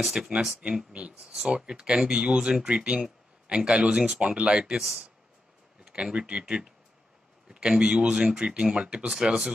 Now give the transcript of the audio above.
Stiffness in knees. So it can be used in treating ankylosing spondylitis. It can be treated. It can be used in treating multiple sclerosis.